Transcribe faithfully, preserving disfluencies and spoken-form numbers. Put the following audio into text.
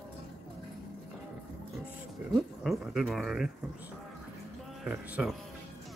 Oh, I did one already. Oops. Okay, so.